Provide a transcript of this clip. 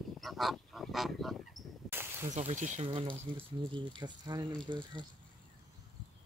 Ich finde es auch richtig schön, wenn man noch so ein bisschen hier die Kastanien im Bild hat.